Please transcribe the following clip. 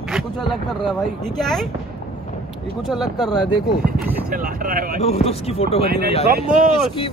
ये कुछ अलग कर रहा है भाई। ये क्या है? ये कुछ अलग कर रहा है, देखो। चला रहा है भाई। वो तो उसकी फोटो बनी हुई है। इसकी।